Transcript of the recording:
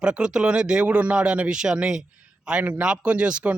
ప్రకృతిలోనే దేవుడు ఉన్నాడు అనే విషయాన్ని ఆయన జ్ఞాపకం చేసుకోండి.